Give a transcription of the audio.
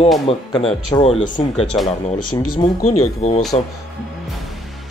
Momiqqina chiroyli sumkachalarni olishingiz mumkin yoki bo'lmasam.